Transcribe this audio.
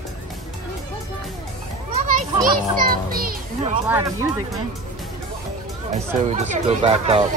Mom, I see something. There's live music, man. I say we just go back up.